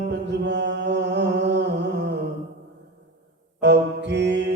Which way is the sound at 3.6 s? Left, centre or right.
Right.